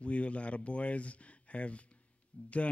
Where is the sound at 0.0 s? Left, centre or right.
Left.